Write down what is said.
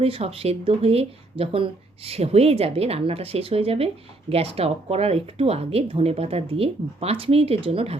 সব সেদ্ধ হয়ে যখন হয়ে যাবে, রান্নাটা শেষ হয়ে যাবে, গ্যাসটা অফ করার একটু আগে ধনেপাতা দিয়ে 5 মিনিটের জন্য ঢাকা।